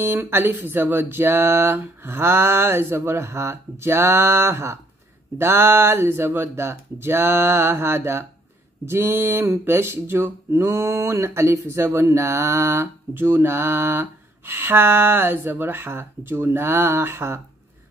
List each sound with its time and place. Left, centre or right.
0.0 s speech: right